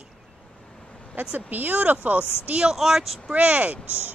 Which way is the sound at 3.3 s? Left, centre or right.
Right.